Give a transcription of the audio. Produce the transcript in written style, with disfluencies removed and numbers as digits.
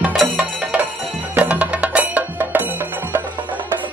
(no speech)